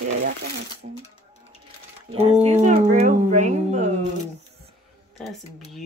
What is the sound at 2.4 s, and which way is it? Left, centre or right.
Speech, centre.